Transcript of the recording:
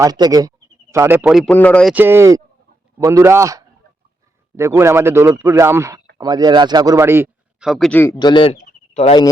থেকে ফ্লাডে পরিপূর্ণ রয়েছে। বন্ধুরা দেখুন, আমাদের দৌলতপুর গ্রাম, আমাদের রাজকাকুর বাড়ি সব কিছুই জলের তলায়।